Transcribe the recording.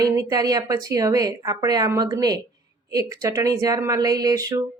નિતાર્યા પછી હવે આપણે આ મગને એક ચટણી જારમાં લઈ લેશું.